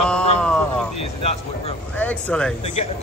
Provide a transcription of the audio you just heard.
Rum cooking days, that's what rum. Excellent. To get